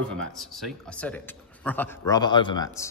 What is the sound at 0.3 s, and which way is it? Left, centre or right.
A man's voice, centre.